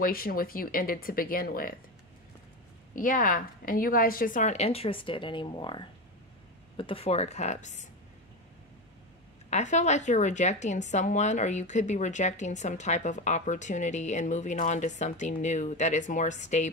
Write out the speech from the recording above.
With you ended to begin with. Yeah, and you guys just aren't interested anymore with the Four of Cups. I feel like you're rejecting someone, or you could be rejecting some type of opportunity and moving on to something new that is more stable.